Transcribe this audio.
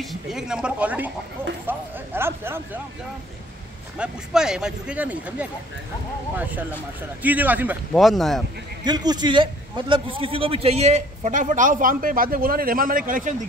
एक number quality. आराम से आराम से आराम से आराम से। मैं पुष्पा है, मैं झुकेगा नहीं, समझा क्या? माशाल्लाह माशाल्लाह। चीज़ है आसिम भाई, बहुत नायाब, दिल खुश चीज़ है। मतलब जिस किसी को भी चाहिए फटाफट आओ फार्म पे, बातें बोला नहीं। रहमान मैंने कलेक्शन।